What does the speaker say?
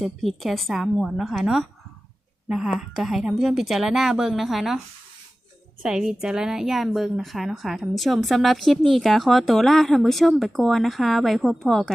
จะผิดแค่3งวดเนาะค่ะเนาะ นะคะ ก็ให้ท่านผู้ชมพิจารณาเบิ่งนะคะเนาะ ใส่วิจารณญาณเบิ่งนะคะเนาะค่ะท่านผู้ชมสำหรับคลิปนี้ก็ขอตัวลาท่านผู้ชมไปก่อนนะคะ ไว้พบพ้อกัน